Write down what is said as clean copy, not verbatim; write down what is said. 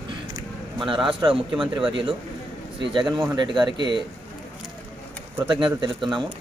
మన రాష్ట్ర ముఖ్యమంత్రి వర్యులు శ్రీ జగన్మోహన్ రెడ్డి గారికి కృతజ్ఞతలు తెలుపుతున్నాము.